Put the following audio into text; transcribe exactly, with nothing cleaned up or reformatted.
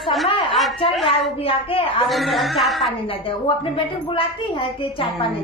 समय और चल जाए वो भी आके और चाय पानी न दे। वो अपने बेटे को बुलाती है कि चाय पानी।